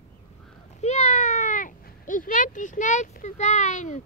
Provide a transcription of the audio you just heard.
Ja, ich werde die Schnellste sein.